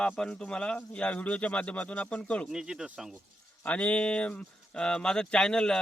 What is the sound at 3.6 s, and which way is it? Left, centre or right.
Speech, left.